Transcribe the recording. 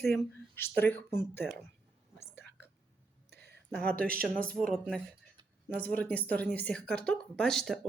Штрих-пунктиром. Ось так. Нагадую, що на зворотній стороні всіх карток ви бачите.